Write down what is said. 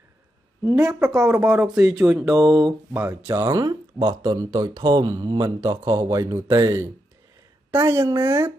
អ្នកប្រកបរបររកស៊ីជួញដូរបើចង់បោះទុនតូចធំមិនទាស់ខុសអ្វីនោះទេតែយ៉ាងណា។